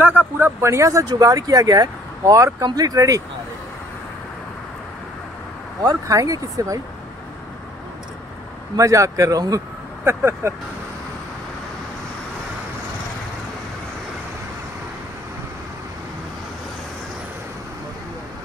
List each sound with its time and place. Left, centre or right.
0.0 s speech: right
5.8 s speech: right
8.7 s speech: right
10.0 s speech: right